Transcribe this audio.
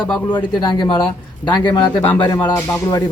बागुलवाडी ते डांगेमाळा, डांगेमाळा ते भांबारेमाळा, बागुलवाडी.